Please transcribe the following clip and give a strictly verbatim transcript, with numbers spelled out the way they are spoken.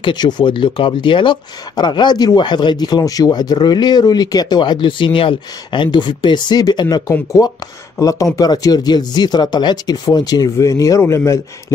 كتشوفوا هاد le câble ديالها راه غادي الواحد غادي déclencher واحد ال relais، relais كيعطي واحد le signal عنده في ال P C بان comme quoi la température ديال الزيت راه طلعت، il faut intervenir ولا ما.